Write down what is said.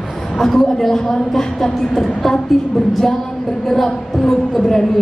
Aku adalah langkah kaki tertatih berjalan berderap penuh keberanian.